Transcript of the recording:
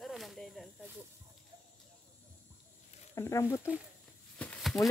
Tara man dahil ang tago. Ano rang butong?